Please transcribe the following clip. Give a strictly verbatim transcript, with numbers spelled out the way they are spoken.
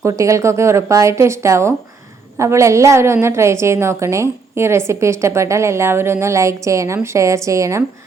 കുട്ടികൾക്കൊക്കെ ഉറപ്പായിട്ടും ഇഷ്ടമാവും. അപ്പോൾ എല്ലാവരും ഒന്ന് ട്രൈ ചെയ്ത് നോക്കണേ. ഈ റെസിപ്പി ഇഷ്ടപ്പെട്ടാൽ എല്ലാവരും ഒന്ന് ലൈക്ക് ചെയ്യണം, ഷെയർ ചെയ്യണം.